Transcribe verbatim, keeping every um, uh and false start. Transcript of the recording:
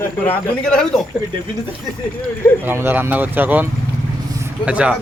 রাঁধুনিকে দেখাবি তো। রামদা রান্না করছে এখন। আচ্ছা।